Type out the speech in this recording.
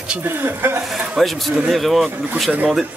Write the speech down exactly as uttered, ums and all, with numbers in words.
Ouais, je me suis donné vraiment, le coach a demandé.